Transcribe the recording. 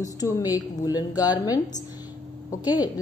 Used to make woolen garments. Okay.